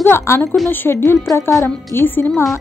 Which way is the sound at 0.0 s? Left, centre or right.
Left.